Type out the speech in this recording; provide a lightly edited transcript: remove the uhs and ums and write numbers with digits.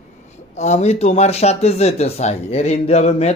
আমি তোমার সাথে যেতে চাই, এর হিন্দি হবে মে।